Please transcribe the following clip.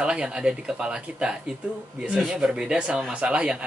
Yang ada di kepala kita itu biasanya berbeda sama masalah yang